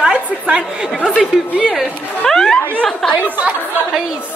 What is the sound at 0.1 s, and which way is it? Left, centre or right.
A woman's voice, centre.